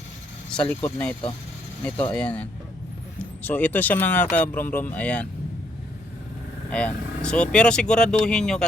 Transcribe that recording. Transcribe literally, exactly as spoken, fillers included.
Sa likod na ito. Nito, ayan, ayan. So ito siya mga ka-brom-brom, ayan. Ayan. So pero siguraduhin nyo.